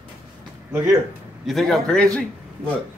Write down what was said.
Look here. You think I'm crazy? Look.